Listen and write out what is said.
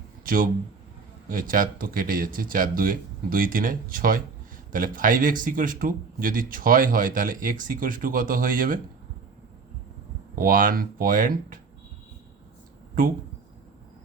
4 তো কেটে যাচ্ছে, চার দুয়ে দুই তিনে ছয়। তাহলে five x equals to যদি 6 হয়, তাহলে x equals to কত হয়ে যাবে? 1.2।